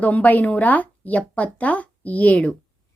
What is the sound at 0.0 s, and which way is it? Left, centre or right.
A woman's voice, left.